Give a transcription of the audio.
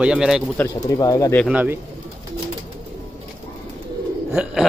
भैया मेरा एक कबूतर छतरी पर आएगा, देखना अभी।